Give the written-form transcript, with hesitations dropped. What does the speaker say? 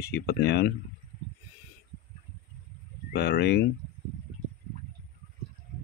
Sipat niya yan. Bearing.